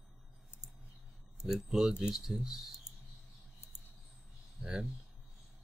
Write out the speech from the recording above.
We'll close these things and